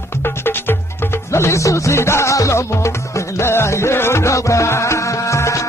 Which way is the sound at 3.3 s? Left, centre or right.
Left.